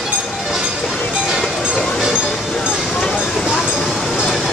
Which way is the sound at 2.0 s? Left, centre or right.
Centre.